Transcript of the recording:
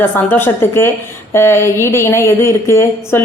சந்தோஷத்துக்கு ஈடு இணை எது இருக்குது?